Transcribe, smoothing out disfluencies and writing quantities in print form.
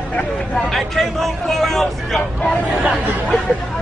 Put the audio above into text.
I came home 4 hours ago.